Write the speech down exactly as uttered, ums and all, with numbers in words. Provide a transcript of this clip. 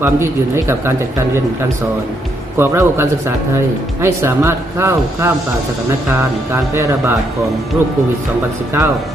ความยืดหยุ่นให้กับการจัดการเรียนการสอนของระบบการศึกษาไทย ให้สามารถเข้าข้ามผ่านสถานการณ์การแพร่ระบาดของโรคโควิด สองพันสิบเก้า